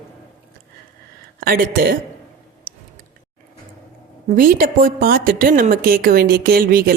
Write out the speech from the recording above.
அடுத்து வீட்டை போய் பார்த்துட்டு நம்ம கேட்க வேண்டிய கேள்விகள்.